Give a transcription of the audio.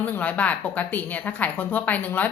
100 บาท ปกติเนี่ยถ้าขายคนทั่วไป 100